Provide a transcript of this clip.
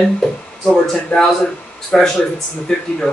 It's over 10,000, especially if it's in the 50 to